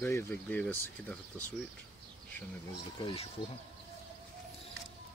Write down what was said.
باين رجليه بس كده في التصوير عشان الأصدقاء يشوفوها.